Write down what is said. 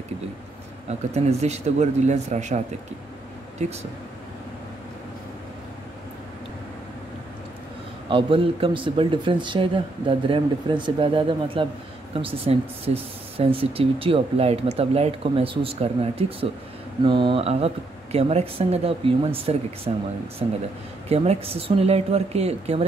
کې دوی، او که ته نږدې شي ته ګوره، دوی لینس راشاته کړي، ټیک سو. او بل کوم څه بل difference شی ده، دا دریم difference بیا دا ده، مطلب کوم څه sensitivity of light، مطلب light کو محسوس کرنا، ټیک سو. نو هغه په کیمره کې څنګه ده او په human سترګه کې څنګه ده. کیمره کې څه څونه light ورکې کیمره.